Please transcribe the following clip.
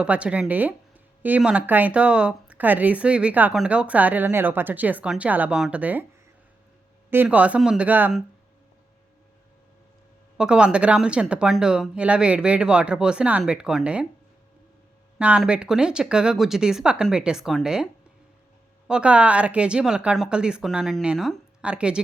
పచ్చడి అండి. ఈ మునక్కాయతో కర్రీస్ ఇవి కాకుండా ఒకసారి ఇలా నిలవ పచ్చడి చేసుకోండి, చాలా బాగుంటుంది. దీనికోసం ముందుగా ఒక 100 గ్రాముల చింతపండు ఇలా వేడి వేడి వాటర్ పోసి నానబెట్టుకోండి. నానబెట్టుకుని చిక్కగా గుజ్జు తీసి పక్కన పెట్టేసుకోండి. ఒక అర కేజీ ములక్కాడ ముక్కలు తీసుకున్నానండి నేను. అర కేజీ.